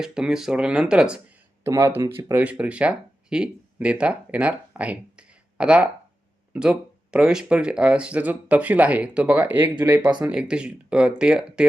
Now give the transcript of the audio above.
तुम्ही सोडवल्यानंतरच तुम्हाला तुमची प्रवेश परीक्षा ही देता येणार आहे. आता जो प्रवेश परीक्षेचा जो तपशील आहे तो बघा, 1 जुलैपासून 31 ते.